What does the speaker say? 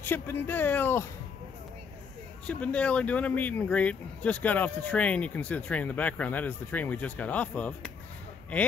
Chip and Dale. Chip and Dale are doing a meet and greet. Just got off the train. You can see the train in the background. That is the train we just got off of.